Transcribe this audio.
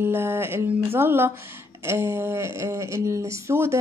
المظلة السوداء.